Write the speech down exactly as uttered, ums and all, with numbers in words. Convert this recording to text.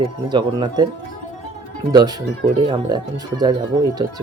এখানে জগন্নাথের দর্শন করে আমরা এখন সোজা যাব। এটা হচ্ছে।